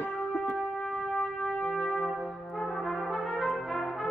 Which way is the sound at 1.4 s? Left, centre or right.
Centre.